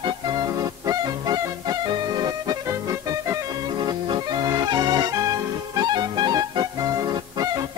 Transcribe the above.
(no speech)